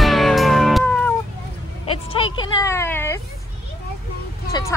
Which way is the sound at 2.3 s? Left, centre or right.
Centre.